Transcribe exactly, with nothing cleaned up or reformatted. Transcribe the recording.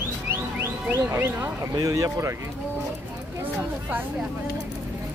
A, a mediodía por aquí. Eso es muy fácil.